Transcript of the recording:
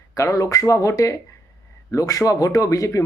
কারণ লোকসভা ভোটেও বিজেপি।